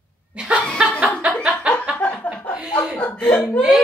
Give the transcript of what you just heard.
Die